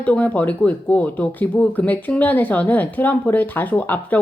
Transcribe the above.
활동을 벌이고 있고 또 기부 금액 측면에서는 트럼프를 다소 앞서.